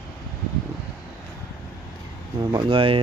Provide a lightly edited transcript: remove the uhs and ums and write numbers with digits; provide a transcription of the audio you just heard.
Mọi người.